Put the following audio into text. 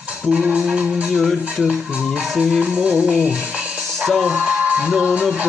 Pour mieux te crier ces mots, sans non ne.